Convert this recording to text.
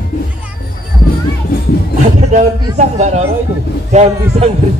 Ada daun pisang Mbak Roro itu, daun pisang.